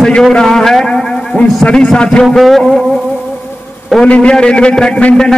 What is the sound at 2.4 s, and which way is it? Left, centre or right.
Speech, centre.